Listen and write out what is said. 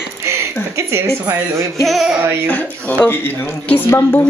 Sakit siya smile uy. Ayo. Oh, kiss bamboo.